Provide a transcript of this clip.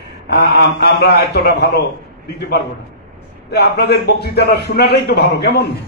আমরা এতটা ভালো দিতে পারবো না। আপনাদের বক্তৃতাটা শোনাটাই তো ভালো, কেমন?